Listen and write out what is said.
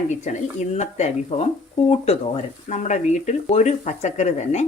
കിച്ചണിൽ ഇന്നത്തെ വിഭവം കൂട്ടുതോരൻ. നമ്മുടെ വീട്ടിൽ ഒരു പച്ചക്കറി തന്നെ.